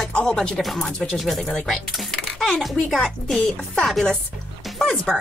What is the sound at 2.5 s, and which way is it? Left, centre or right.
Speech, centre.